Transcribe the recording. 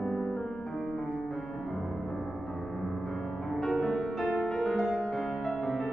(no speech)